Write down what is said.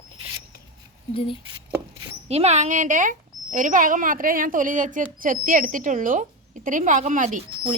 ഈ മാങ്ങേന്റെ ഒരു ഭാഗം മാത്രമേ ഞാൻ തൊലി ചെത്തി എടുത്തിട്ടുള്ളൂ. ഇത്രയും ഭാഗം മതി. പുളി.